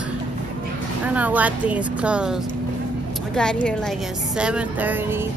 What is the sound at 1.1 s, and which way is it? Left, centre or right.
A woman's voice, centre.